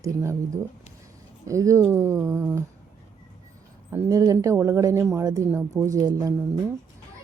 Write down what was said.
ನಾವಿದು. ಇದು 12 ಗಂಟೆ ಒಳಗಡೆನೇ ಮಾಡಿದ್ವಿ ನಾವು ಪೂಜೆ ಎಲ್ಲನೂ.